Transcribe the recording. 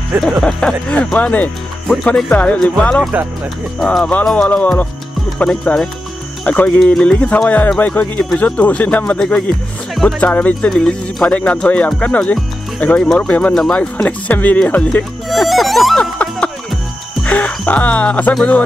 ꯃꯥꯅꯦ, ꯕꯨꯠ ꯐꯅꯦꯛ ꯇꯥꯔꯦ ꯍꯧꯖꯤꯛ꯫ ꯕꯥꯂꯣ ꯕꯥꯂꯣ ꯕꯥꯂꯣ ꯕꯥꯂꯣ, ꯕꯨꯠ ꯐꯅꯦꯛ ꯇꯥꯔꯦ꯫ ꯑꯩꯈꯣꯏꯒꯤ ꯂꯤꯂꯤꯒꯤ ꯊꯋꯥꯏ ꯍꯥꯏꯔꯤꯕ ꯑꯩꯈꯣꯏꯒꯤ ꯏꯄꯤꯁꯣꯗ 2ꯁꯤ ꯅꯝꯕꯗ ꯑꯩꯈꯣꯏꯒꯤ ꯕꯨꯠ ꯁꯥꯔꯤꯕ ꯏꯆꯦ ꯂꯤꯂꯤꯁꯤ ꯐꯅꯦꯛ ꯅꯥꯟꯊꯣꯛꯑꯦ ꯌꯥꯝ ꯀꯟꯅ ꯍꯧꯖꯤꯛ꯫ ꯑꯩꯈꯣꯏꯒꯤ ꯃꯔꯨꯞ ꯍꯦꯃꯟꯅ ꯃꯥꯒꯤ ꯐꯅꯦꯛ ꯁꯦꯝꯕꯤꯔꯤ ꯍꯧꯖꯤꯛ꯫ ꯑꯁꯪꯕꯁꯨ꯫